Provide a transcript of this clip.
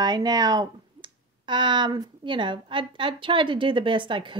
Now, you know, I tried to do the best I could.